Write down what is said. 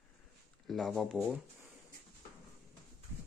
Lavabo.